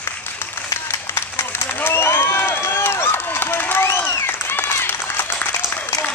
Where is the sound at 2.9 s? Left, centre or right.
Left.